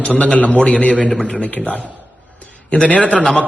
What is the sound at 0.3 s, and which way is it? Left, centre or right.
Speech, left.